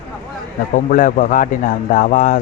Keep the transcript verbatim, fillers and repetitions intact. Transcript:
இந்த பொம்பளை இப்போ காட்டின அந்த அவா.